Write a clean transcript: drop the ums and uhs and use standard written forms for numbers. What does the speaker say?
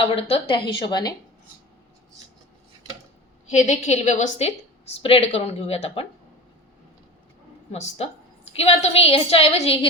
आवडतं त्या हिशोबाने. हे देखील व्यवस्थित स्प्रेड करून घेऊयात आपण मस्त. किंवा तुम्ही ह्याच्याऐवजी.